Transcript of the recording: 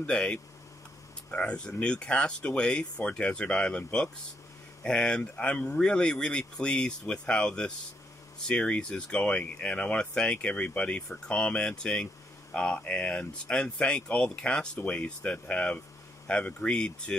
Sunday, there's a new Castaway for Desert Island Books, and I'm really, really pleased with how this series is going, and I want to thank everybody for commenting, and thank all the castaways that have agreed to.